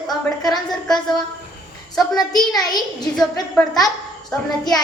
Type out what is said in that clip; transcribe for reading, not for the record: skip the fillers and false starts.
आंबेडकरांसारखा असावा. स्वप्न ती नाही जी झोपेत पडतात, स्वप्न ती.